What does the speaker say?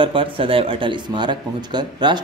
पर सदैव अटल स्मारक पहुंचकर राष्ट्र।